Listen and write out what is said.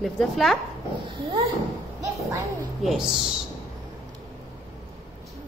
Lift the flap. Yes.